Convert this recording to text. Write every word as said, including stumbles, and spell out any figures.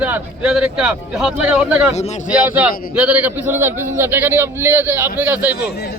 দুই হাজার একটা হাত লাগান, হাত লাগান। দুই হাজার, দুই হাজার একটা। পিছনে যান, পিছনে যান, টাকা নিয়ে আপনি আপনার কাছে যাইবো।